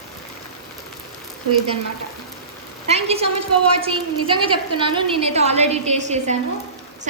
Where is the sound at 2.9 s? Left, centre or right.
Centre.